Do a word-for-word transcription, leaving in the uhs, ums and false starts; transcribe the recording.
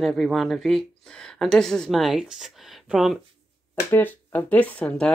Every one of you. And this is Mags from A Bit of This and That.